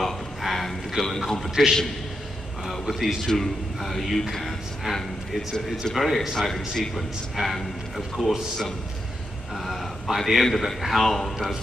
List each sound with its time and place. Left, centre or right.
0.0 s a sound: centre
1.5 s a man's voice: centre
2.9 s a man's voice: centre
3.3 s a man's voice: centre
9.6 s a man's voice: centre